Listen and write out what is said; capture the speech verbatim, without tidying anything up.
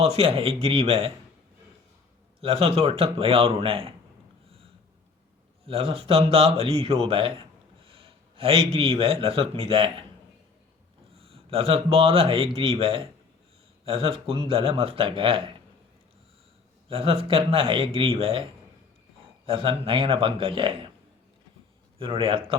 Hayagriva லசசோஷ்டத்வயாருண லசஸ்தந்தா வலீசோப Hayagriva லசத்மித லசத்பால Hayagriva லசஸ்குந்தல மஸ்தக லசஸ்கர்ண Hayagriva lesson நயன பங்கஜ. இதனுடைய அர்த்தம்.